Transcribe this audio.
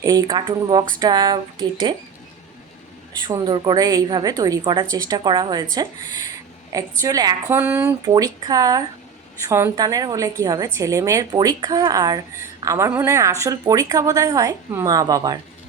এই কার্টুন বক্সটা কেটে সুন্দর করে এইভাবে তৈরি করার চেষ্টা করা হয়েছে। অ্যাকচুয়ালি এখন পরীক্ষা সন্তানের হলে কি হবে, ছেলে মেয়ের পরীক্ষা, আর আমার মনে হয় আসল পরীক্ষা বোধহয় হয় মা বাবার।